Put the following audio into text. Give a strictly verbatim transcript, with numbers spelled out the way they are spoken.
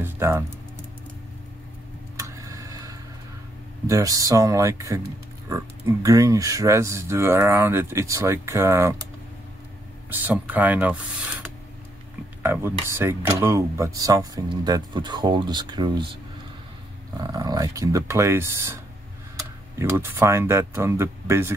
Is done. There's some like a greenish residue around it. It's like uh, some kind of, I wouldn't say glue, but something that would hold the screws uh, like in the place. You would find that on the basic.